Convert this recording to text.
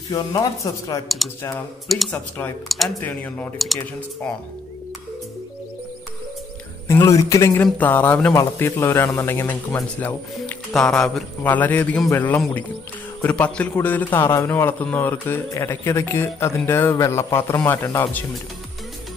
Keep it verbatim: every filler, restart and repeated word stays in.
If you are not subscribed to this channel, please subscribe and turn your notifications on. നിങ്ങൾ ഒരിക്കലെങ്കിലും താറാവിനെ വളർത്തിയിട്ടുള്ളവരാണെന്നുണ്ടെങ്കിൽ നിങ്ങൾക്ക് മനസ്സിലാവും, താറാവ് വളരെയധികം വെള്ളം കുടിക്കും. ഒരു പത്തിൽ കൂടുതൽ താറാവിനെ വളർത്തുന്നവർക്ക് ഇടയ്ക്കിടയ്ക്ക് അതിന്റെ വെള്ളപ്പാത്രം മാറ്റേണ്ട ആവശ്യം വരും.